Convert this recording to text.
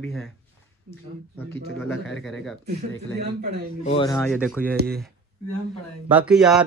भी है। बाकी चलो अल्लाह खैर करेगा, देख लेंगे। और हाँ ये देखो ये बाकी यार।